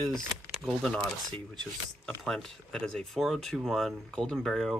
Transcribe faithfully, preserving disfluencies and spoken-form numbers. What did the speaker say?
Is Golden Odyssey, which is a plant that is a four oh two one Golden Barrio.